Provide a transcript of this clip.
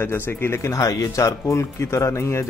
जैसे कि, लेकिन हाँ ये चारकोल की तरह नहीं है।